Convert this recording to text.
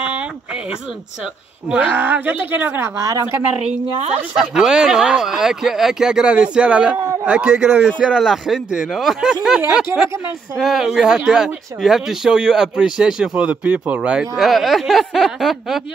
Es un show. Wow, yo te quiero grabar, aunque me riñas. Bueno, hay que agradecer a la gente, ¿no? Sí, quiero que me enseñes. You have to show your appreciation for the people, right? Él si hace.